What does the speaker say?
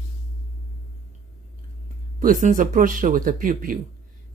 Persons approached her with a pew-pew.